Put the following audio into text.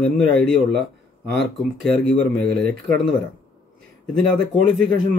എന്നൊരു ഐഡിയ ഉള്ള ആർക്കും കെയർ ഗിവർ മേഖലയിലേക്ക് കടന്നു വരാം. ഇതിനകത്തെ ക്വാളിഫിക്കേഷൻ.